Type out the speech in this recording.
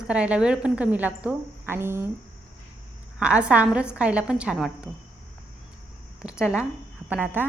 करायला वेळ पण कमी लागतो आणि हा असा आमरस खायला पण छान वाटतो. तर चला आपण आता.